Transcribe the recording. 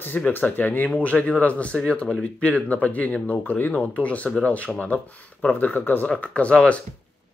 Себе, кстати, они ему уже один раз насоветовали, ведь перед нападением на Украину он тоже собирал шаманов. Правда, как оказалось,